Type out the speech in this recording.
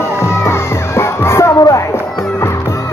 Самурай.